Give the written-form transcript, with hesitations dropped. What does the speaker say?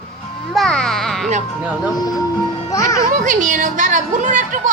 নাও। নাও নাও। একটু মুখে নিয়ে নাও, দাঁড়া, বুনুর একটু।